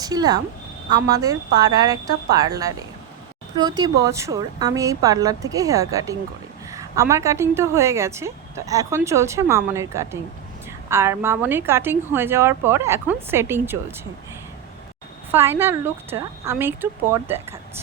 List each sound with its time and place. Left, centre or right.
0.0 s a woman's voice: centre
15.3 s a woman's voice: centre